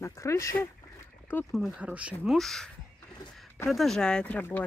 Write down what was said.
На крыше. Тут мой хороший муж продолжает работать.